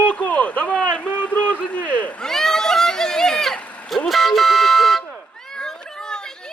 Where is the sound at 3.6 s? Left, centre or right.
Left.